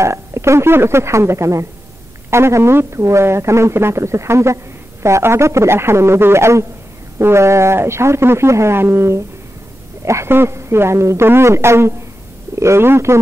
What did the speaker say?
وكان فيها الأستاذ حمزة كمان. أنا غنيت وكمان سمعت الأستاذ حمزة، فأعجبت بالألحان النوبية قوي، وشعرت إن فيها يعني إحساس يعني جميل قوي يمكن.